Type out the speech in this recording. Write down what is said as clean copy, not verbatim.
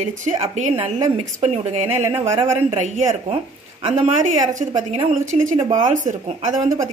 தெளித்து அப்படியே நல்லா மிக்ஸ் பண்ணி விடுங்க. ஏன்னா இல்லைன்னா வர வரன்னு ட்ரையாக இருக்கும். அந்த மாதிரி அரைச்சது பார்த்தீங்கன்னா உங்களுக்கு சின்ன சின்ன பால்ஸ் இருக்கும். அதை வந்து.